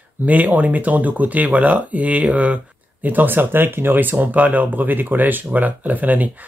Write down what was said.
Mais en les mettant de côté, voilà, et étant certain qu'ils ne réussiront pas leur brevet des collèges, voilà, à la fin de l'année.